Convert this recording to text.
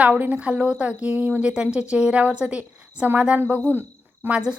आवडीनं खाल्लं होतं की म्हणजे त्यांच्या चेहऱ्यावरचं ते समाधान बघून माझं.